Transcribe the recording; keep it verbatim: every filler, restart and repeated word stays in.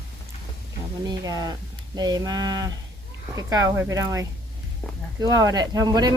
ครับวันนี้ก็ได้มา คือเก่าให้พี่น้องเลย คือว่าได้ทำบ่ได้.